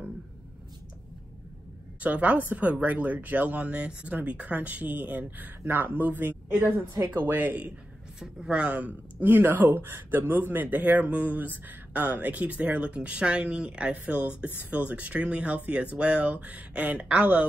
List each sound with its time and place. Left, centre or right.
2.0 s speech: right
8.2 s speech: centre
9.2 s speech: right